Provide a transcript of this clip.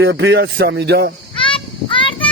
Yapıyor Samida.